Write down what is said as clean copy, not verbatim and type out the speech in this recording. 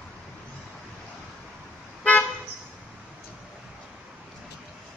(no speech)